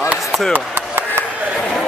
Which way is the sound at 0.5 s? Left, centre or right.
Right.